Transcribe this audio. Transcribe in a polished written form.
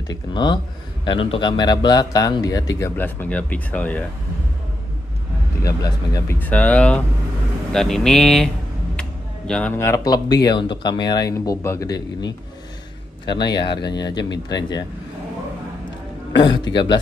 Dan untuk kamera belakang dia 13 megapiksel ya. 13 megapiksel. Dan ini jangan ngarep lebih ya untuk kamera ini boba gede ini, karena ya harganya aja mid range ya. 13